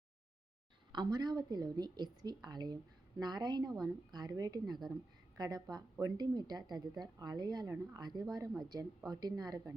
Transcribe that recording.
అమరావతిలోని ఎస్వీ ఆలయం, నారాయణవనం, కార్వేటినగరం, కడప, ఒంటిమిట్ట తదితర ఆలయాలను ఆదివారం మధ్యాహ్నం 1:30.